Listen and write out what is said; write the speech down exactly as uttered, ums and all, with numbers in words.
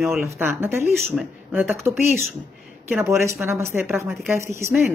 όλα αυτά, να τα λύσουμε, να τα τακτοποιήσουμε και να μπορέσουμε να είμαστε πραγματικά ευτυχισμένοι.